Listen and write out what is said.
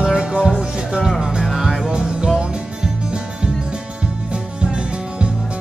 Call, she turned and I was gone.